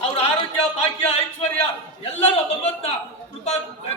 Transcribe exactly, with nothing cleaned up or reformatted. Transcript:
ಅವ್ರ ಆರೋಗ್ಯ, ಭಾಗ್ಯ, ಐಶ್ವರ್ಯ ಎಲ್ಲರೂ ಭಗವಂತ ಕೃಪಾ.